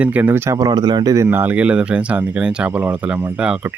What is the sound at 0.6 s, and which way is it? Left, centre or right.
Speech, right.